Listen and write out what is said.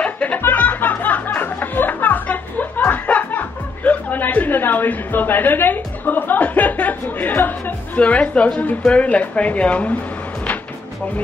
Oh, I know that way she talk. I don't know. So right now she's preparing like fried yam for me.